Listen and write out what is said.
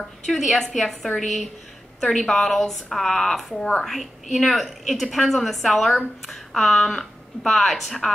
Two of the SPF 30 bottles for, you know, it depends on the seller, but